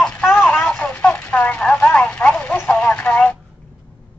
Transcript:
4 and I actually think 4. Oh boy, what do you say though, Corey?